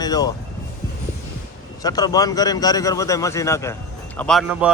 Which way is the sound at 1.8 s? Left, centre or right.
Centre.